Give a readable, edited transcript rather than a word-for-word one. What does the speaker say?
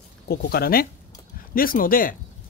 ここからね。ですので、